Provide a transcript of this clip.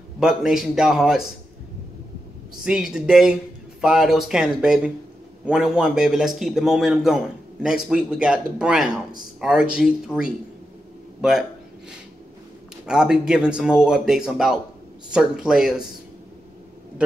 Buck Nation diehards, seize the day, fire those cannons, baby. 1-1, baby. Let's keep the momentum going. Next week, we got the Browns, RG3. But I'll be giving some more updates about certain players.